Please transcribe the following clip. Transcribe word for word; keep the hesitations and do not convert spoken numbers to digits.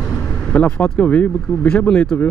Pela foto que eu vi, o bicho é bonito, viu?